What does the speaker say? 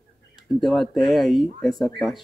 Então até aí essa parte.